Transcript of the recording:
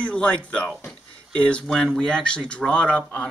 Like though is when we actually draw it up on